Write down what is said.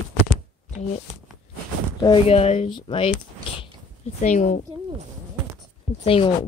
Dang it. Sorry guys, my thing won't.